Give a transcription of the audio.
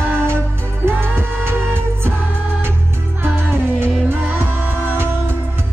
กรักเธอ ไป แล้ว